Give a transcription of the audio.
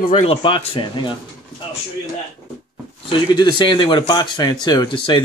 A regular box fan. Hang on. I'll show you that. So you can do the same thing with a box fan too. Just say